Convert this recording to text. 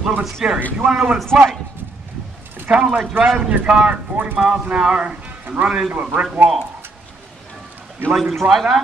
A little bit scary. If you want to know what it's like, it's kind of like driving your car at 40 miles an hour and running into a brick wall. You like to try that?